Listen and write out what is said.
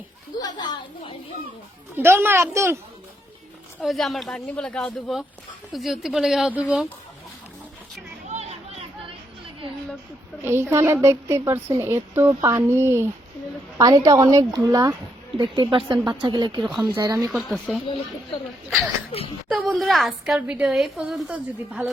দৌড় মার আব্দুল। ওই যে আমার ভাগ্নি বলে গাও দেবো, জ্যোতি বলে গাও দেবো। এইখানে দেখতেই পারছেন এত পানি, পানিটা অনেক ঘোলা। দেখতেই পারছেন বাচ্চাগুলো কিরকম জায়রামি করতেছে। তো বন্ধুরা, আজকের ভিডিও এই পর্যন্ত। যদি ভালো।